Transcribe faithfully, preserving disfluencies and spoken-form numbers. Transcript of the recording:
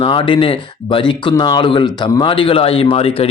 നാടിനെ ഭരിക്കുന്ന ആളുകൾ തമ്മാടികളായി മാറിക്കഴിഞ്ഞു.